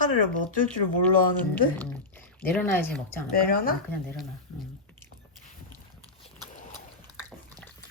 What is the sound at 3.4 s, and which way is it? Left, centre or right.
Speech, left.